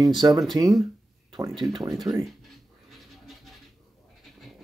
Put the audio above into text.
17, 22, 23.